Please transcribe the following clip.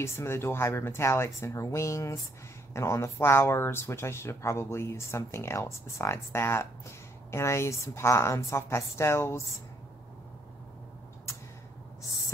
Used some of the dual hybrid metallics in her wings and on the flowers, which I should have probably used something else besides that. And I used some soft pastels.